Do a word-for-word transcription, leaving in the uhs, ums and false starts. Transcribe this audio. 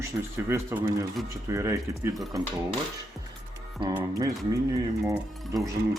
Зручності виставлення зубчатої рейки під окантовувач ми змінюємо довжину.